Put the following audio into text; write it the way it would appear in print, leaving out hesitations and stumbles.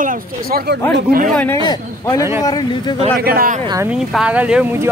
Circuit घुमेको होइन कि अहिलेको कारण न्युजको लागि। हामी पागल हो मुजी।